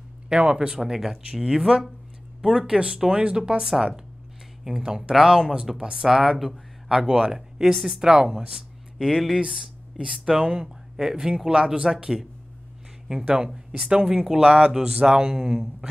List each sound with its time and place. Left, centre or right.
0.3 s speech: centre
4.6 s speech: centre
7.1 s speech: centre
8.0 s speech: centre
8.9 s speech: centre
13.7 s speech: right